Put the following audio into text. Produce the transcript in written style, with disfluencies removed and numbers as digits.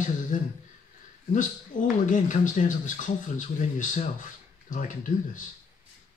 It in. And this all again comes down to this confidence within yourself that I can do this.